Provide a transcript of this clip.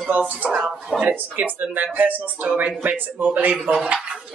Role to tell, and it gives them their personal story, makes it more believable.